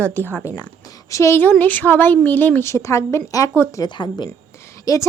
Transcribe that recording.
হবে না। সেই জন্যে সবাই মিলেমিশে থাকবেন, একত্রে থাকবেন। এছাড়া।